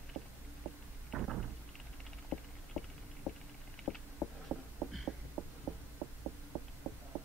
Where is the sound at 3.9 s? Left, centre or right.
Centre.